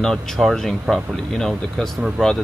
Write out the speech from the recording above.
Not charging properly. You know, the customer brought it.